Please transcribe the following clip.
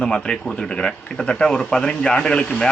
மாத்திரையை கொடுத்துக்கிட்டு இருக்கிறேன். கிட்டத்தட்ட ஒரு 15 ஆண்டுகளுக்கு மேலே.